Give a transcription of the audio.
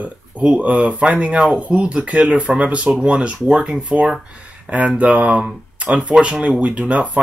Finding out who the killer from episode 1 is working for, and unfortunately we do not find.